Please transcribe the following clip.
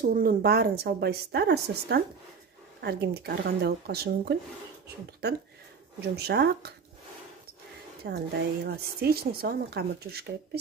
Ундун баарын салбайсыздар, аз-аздан, ар кимдики ар кандай болуп калышы мүмкүн. Ошондуктан жумшак, жанагындай эластичный, сонун камыр жүрүш керекпиз.